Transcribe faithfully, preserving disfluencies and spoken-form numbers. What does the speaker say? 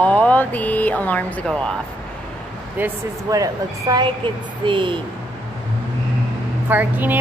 All the alarms go off. This is what it looks like. It's the parking